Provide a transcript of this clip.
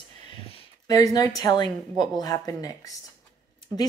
There is no telling what will happen next. This